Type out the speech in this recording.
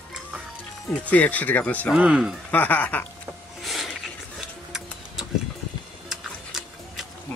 你最爱吃这个东西了。嗯，哈哈哈。